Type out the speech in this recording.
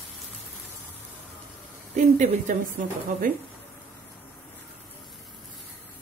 3 table চামচ মতো হবে।